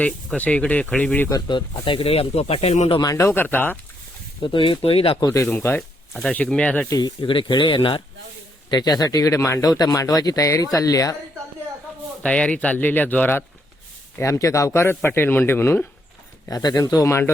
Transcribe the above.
कसे इकडे खळीबिळी करतात. आता इकडे आमचो पटेल म्हणतो मांडव करता, तर तोही दाखवतोय तुमका. आता शिगम्यासाठी इकडे खेळे येणार, त्याच्यासाठी इकडे मांडवाची तयारी चालली आहे, तयारी चाललेली आहे जोरात. हे आमचे गावकारच पटेल मुंडे म्हणून. आता त्यांचो मांडव.